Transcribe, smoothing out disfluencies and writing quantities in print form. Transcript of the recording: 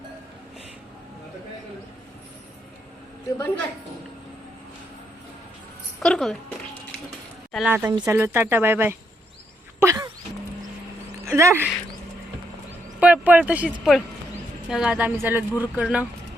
ते बंद कर. करू का? चला, आता मी चाललो, tata bye bye. जा, पळ पळ, तशीच पळ. बघा, आता आम्ही चाललो भूर करणं.